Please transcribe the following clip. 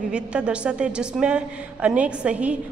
विविधता दर्शाते हैं, जिसमें अनेक सही।